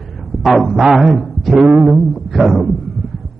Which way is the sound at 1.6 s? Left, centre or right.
Centre.